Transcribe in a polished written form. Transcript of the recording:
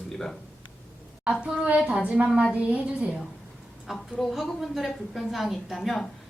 앞으로의 다짐 한마디 해주세요. 앞으로 학우분들의 불편사항이 있다면